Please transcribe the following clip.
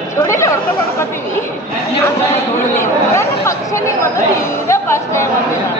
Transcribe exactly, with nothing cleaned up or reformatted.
ಜೋಡಿಲಿ ಹೊಡ್ಕೊಂಡು ಹೊಡ್ಕೊತೀವಿ. ಇಲ್ಲಿ ಊರಾಗ ಫಂಕ್ಷನಿಗೆ ಬಂದದ್ದು ಇದೇ ಫಸ್ಟ್ ಟೈಮ್.